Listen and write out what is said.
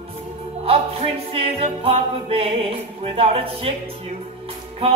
A prince is a papa babe without a chick to.